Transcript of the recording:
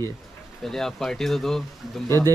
पहले आप पार्टी तो दो। ये।